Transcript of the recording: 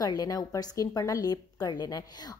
कर लेना है, ऊपर स्किन पर ना लेप कर लेना है।